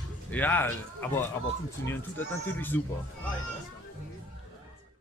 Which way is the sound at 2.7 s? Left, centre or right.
Centre.